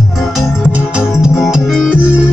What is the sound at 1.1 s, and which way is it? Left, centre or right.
Music, centre.